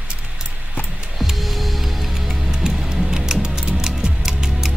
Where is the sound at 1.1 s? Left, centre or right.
Centre.